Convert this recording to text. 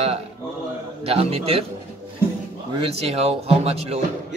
The ammeter. We will see how much load.